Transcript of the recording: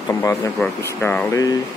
Tempatnya bagus sekali.